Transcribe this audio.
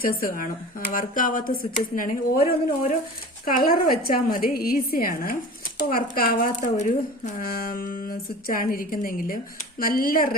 Switches കാണും. വർക്കാവാത്ത സ്വിച്ചസിനാണെങ്കിൽ ഓരോന്നിനും ഓരോ കളർ വെച്ചാൽ മതി, ഈസിയാണ്. ഇപ്പോൾ വർക്കാവാത്ത ഒരു സ്വിച്ചാണ് ഇരിക്കുന്നെങ്കിൽ നല്ല